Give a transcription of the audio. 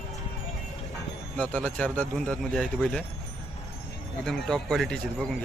दाताला चार दात, दोन दातमध्ये आहेत बैल. एकदम टॉप क्वालिटीचे आहेत, बघून घ्या.